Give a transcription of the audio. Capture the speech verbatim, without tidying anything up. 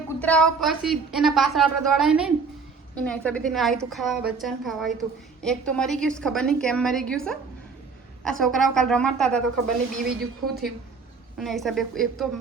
કૂતરાઓ પછી એના પાછળ આપણે દોડાય નહીં ને, એના હિસાબેથી આવી તું ખાવા, બચ્ચાને ખાવા આવી તું. એક તો મરી ગયું છે, ખબર નહીં કેમ મરી ગયું છે. આ છોકરાઓ કાલ રમાડતા હતા તો ખબર નહીં બીવી ગયું, શું થયું. અને હિસાબે એક તો.